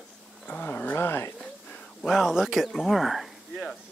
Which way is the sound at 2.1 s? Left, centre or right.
Centre.